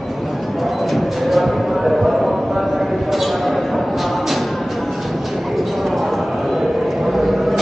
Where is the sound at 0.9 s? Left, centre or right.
Centre.